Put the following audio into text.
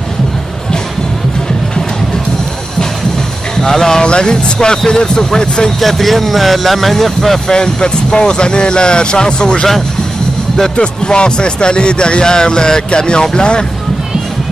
Alors, la rue du Square Phillips au coin de Sainte-Catherine, la manif fait une petite pause, donner la chance aux gens de tous pouvoir s'installer derrière le camion blanc.